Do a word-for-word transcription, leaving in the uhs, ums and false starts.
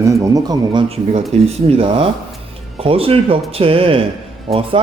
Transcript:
넉넉한 공간 준비가 되어 있습니다. 거실 벽체 어,